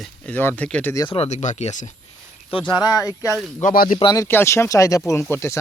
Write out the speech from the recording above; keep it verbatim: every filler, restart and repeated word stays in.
এই যে অর্ধেক কেটে দিয়েছে, অর্ধেক বাকি আছে। তো যারা এই ক্যাল গবাদি প্রাণীর ক্যালসিয়াম চাহিদা পূরণ করতে চান।